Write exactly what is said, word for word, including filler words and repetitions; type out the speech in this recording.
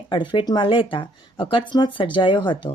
અડફેટમાં લેતા અકસ્માત સર્જાયો હતો.